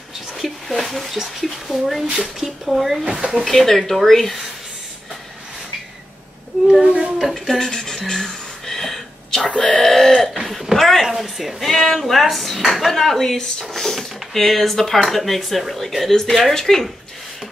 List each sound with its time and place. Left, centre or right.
0.3 s a sound: centre
1.1 s speech: centre
3.1 s speech: centre
3.4 s speech: centre
6.7 s a child's voice: right
7.3 s a sound: centre
11.6 s speech: centre